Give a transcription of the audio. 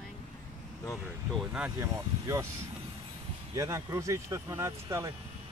Dobro je to. Nađemo još jedan kružić što smo nacrtali.